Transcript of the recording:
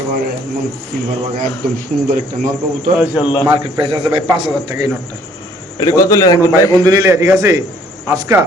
Silver বাগা একদম সুন্দর একটা নর কবুতর। মাশাআল্লাহ। মার্কেট প্রাইস আছে ভাই 5000 টাকা এই নটটা। এটা কত কোনো ভাই বন্ধু নিলে ঠিক আছে আজকা।